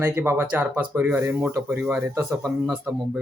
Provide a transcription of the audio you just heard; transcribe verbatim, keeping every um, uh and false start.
नाही की बाबा चार पाच परिवार आहे, मोठं परिवार आहे, तसं पण नसतं मुंबई.